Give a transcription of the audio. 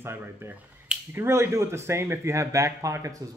Side right there. You can really do it the same if you have back pockets as